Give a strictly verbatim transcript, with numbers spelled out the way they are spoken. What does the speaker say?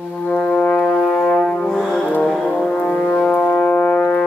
(no speech)